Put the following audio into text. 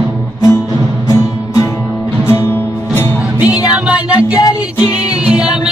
A minha mãe naquele dia.